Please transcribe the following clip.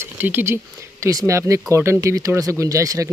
ठीक है जी। तो इसमें आपने कॉटन की भी थोड़ा सा गुंजाइश रखनी।